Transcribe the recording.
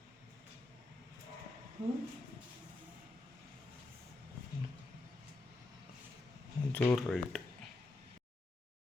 ಒಂಚೂರು ರೈಟ್.